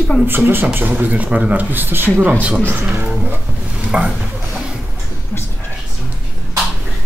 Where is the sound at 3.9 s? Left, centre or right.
Centre.